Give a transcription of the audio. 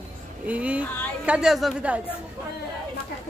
E cadê as novidades?